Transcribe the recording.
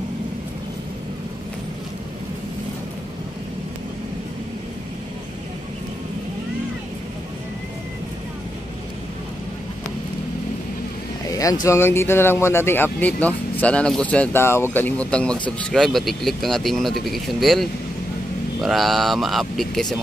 Ayan, so hanggang dito na lang muna ating update, no. Sana nagustuhan at huwag kalimutang mag-subscribe at i-click ang ating notification bell para ma-update kayo sa mga